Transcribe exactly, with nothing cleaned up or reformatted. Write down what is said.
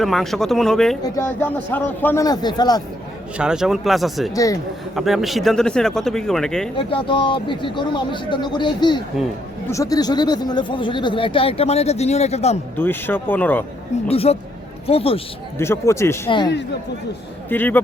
মাংস কত মন হবে? এটা যে আমরা সাড়ে ছয় মন আছে ফেলাস। সাড়ে ছয় মন প্লাস আছে। জি। আপনি আপনি সিদ্ধান্ত নিয়েছেন এটা কত বিক্রি করবেন এটাকে? এটা তো বিক্রি করুম, আমি সিদ্ধান্ত করিয়েছি হুম দুশো তিরিশ হলে বেশি, নইলে পঁচিশ হলে বেশি। একটা একটা মানে এটা দিনিয়র একটা দাম। দুইশো পনেরো। দুশো পঁচিশ। দুশো পঁচিশ। হ্যাঁ। তিরিশ বা।